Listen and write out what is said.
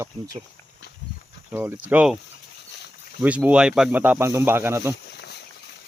Kapunso. So let's go. Buwis buhay pag matapang tong baka na to.